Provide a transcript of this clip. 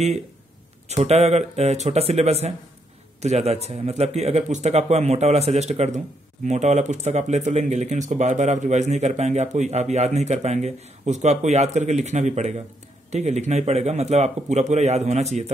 छोटा अगर छोटा सिलेबस है तो ज़्यादा अच्छा है। मतलब कि अगर पुस्तक आपको मैं मोटा वाला सजेस्ट कर दूं, मोटा वाला पुस्तक आप ले तो लेंगे, लेकिन उसको बार बार आप रिवाइज नहीं कर पाएंगे, आपको आप याद नहीं कर पाएंगे, उसको आपको याद करके लिखना भी पड़ेगा, ठीक है, लिखना ही पड़ेगा, मतलब आपको पूरा पूरा याद होना चाहिए।